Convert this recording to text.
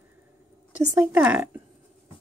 Just like that.